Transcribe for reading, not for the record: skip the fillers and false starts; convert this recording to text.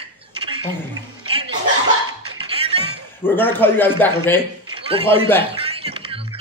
We're gonna call you guys back, okay? We'll call you back.